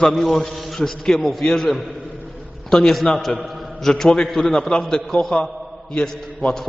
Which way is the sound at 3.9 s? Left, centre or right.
Centre.